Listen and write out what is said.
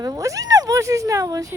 বসিস না, বসিস না, বসিস।